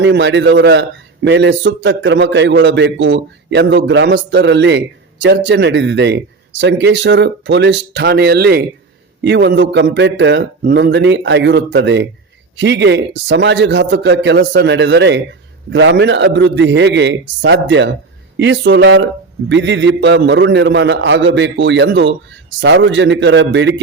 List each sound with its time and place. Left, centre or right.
0.0 s a man's voice: right